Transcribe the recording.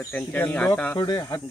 तेंच्यांनी आतां.